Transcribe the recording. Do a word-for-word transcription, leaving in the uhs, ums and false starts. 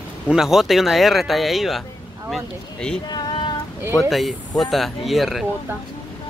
Una J y una R está ahí, va. ¿A dónde? Ahí. J y, J y R. J.